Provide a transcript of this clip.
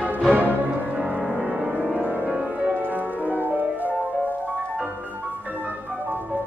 (no speech)